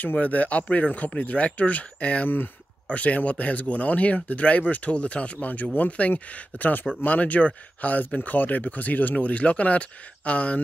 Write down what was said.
Where the operator and company directors are saying what the hell's going on here. The drivers told the transport manager one thing, the transport manager has been caught out because he doesn't know what he's looking at, and